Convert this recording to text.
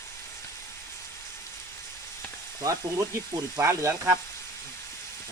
ซอสปรุงรสญี่ปุ่นฝาเหลืองครับ